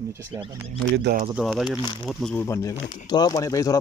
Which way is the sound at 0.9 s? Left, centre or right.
Right.